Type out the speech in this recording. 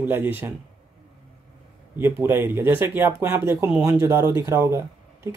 Civilisation, ये पूरा area. जैसे कि आपको यहाँ पे देखो मोहनजोदारो दिख रहा होगा, ठीक।